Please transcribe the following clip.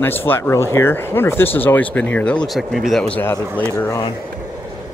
Nice flat rail here. I wonder if this has always been here. That looks like maybe that was added later on.